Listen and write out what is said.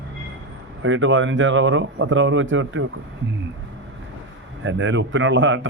വൈകിട്ട് 15 rubber 10 rubber വെച്ച് വെട്ടി വെക്കും. എന്റെ കയ്യിൽ ഉപ്പിനുള്ളതായിട്ട്.